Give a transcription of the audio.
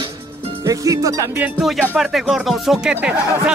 Egipto también tú y aparte gordo, soquete.